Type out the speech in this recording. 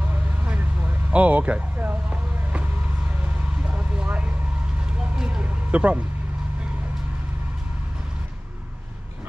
100 for it. Oh, okay. So, that was a lot. Thank you. No problem.